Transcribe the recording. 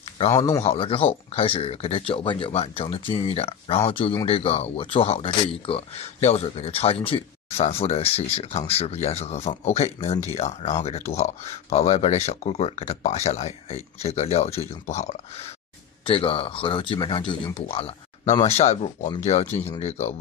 然后弄好了之后，开始给它搅拌搅拌，整的均匀一点。然后就用这个我做好的这一个料子给它插进去，反复的试一试，看看是不是严丝合缝。OK，没问题啊。然后给它堵好，把外边的小棍棍给它拔下来，哎，这个料就已经补好了，这个核桃基本上就已经补完了。那么下一步我们就要进行这个。